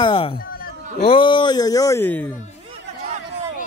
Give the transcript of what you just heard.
Uy, uy, uy.